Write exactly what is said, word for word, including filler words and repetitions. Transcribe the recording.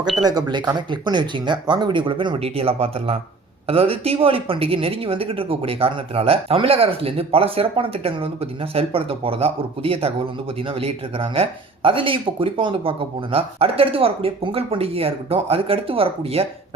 பக்கத்தில் இருக்க பெல் ஐக்கானை கிளிக் பண்ணி வச்சுங்க. வாங்க, வீடியோக்குள்ள போய் நம்ம டீட்டெயிலாக பார்த்துடலாம். அதாவது தீபாவளி பண்டிகை நெருங்கி வந்துகிட்டு இருக்கக்கூடிய காரணத்தினால தமிழக அரசுலேருந்து பல சிறப்பான திட்டங்கள் வந்து பார்த்தீங்கன்னா செயல்படுத்த போறதா ஒரு புதிய தகவல் வந்து பார்த்தீங்கன்னா வெளியிட்டிருக்கிறாங்க. அதுலேயே இப்போ குறிப்பாக வந்து பார்க்க போகணும்னா, அடுத்தடுத்து வரக்கூடிய பொங்கல் பண்டிகையாக இருக்கட்டும், அதுக்கடுத்து வரக்கூடிய